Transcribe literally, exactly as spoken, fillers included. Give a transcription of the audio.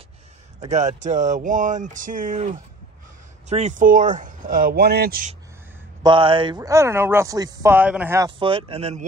I got uh, one, two, three, four, uh, one inch by, I don't know, roughly five and a half foot, and then